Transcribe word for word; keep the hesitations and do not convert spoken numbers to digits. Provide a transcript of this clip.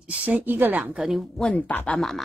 生一个两个，你问爸爸妈妈。